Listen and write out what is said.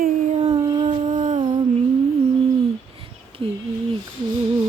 আমি কি গো।